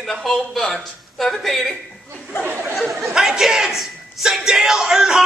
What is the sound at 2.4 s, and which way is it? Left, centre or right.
Speech, right.